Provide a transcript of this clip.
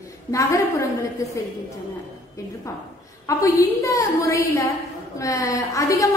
நகரப்புறங்களுக்கு செல்கின்றன என்று பார்ப்போம். அப்போ இந்த முறையில அதிகமாக.